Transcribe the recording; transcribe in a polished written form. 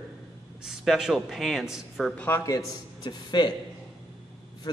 Special pants for pockets to fit. For